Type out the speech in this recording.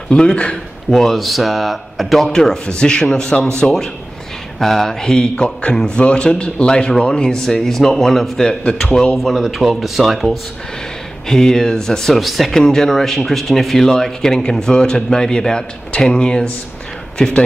Luke was a doctor, a physician of some sort. He got converted later on. He's not one of the 12, one of the 12 disciples. He is a sort of second generation Christian, if you like, getting converted maybe about 10 years, 15